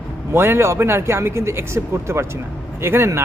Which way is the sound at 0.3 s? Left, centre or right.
Right.